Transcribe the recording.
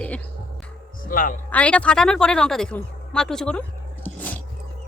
লাল। আর এটা ফাটানোর পরে রংটা দেখুন, মা একটু উঁচু করুন।